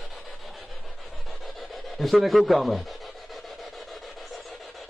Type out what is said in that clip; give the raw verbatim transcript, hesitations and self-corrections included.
Už se nekoukáme.